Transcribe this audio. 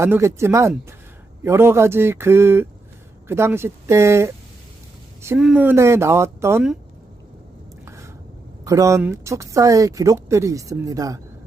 나누겠지만 여러 가지 그 당시 때 신문에 나왔던 그런 축사의 기록들이 있습니다.